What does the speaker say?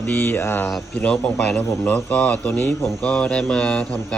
ดีพี่น้องปองไปนะผมเนาะก็ตัวนี้ผมก็ได้มาทำก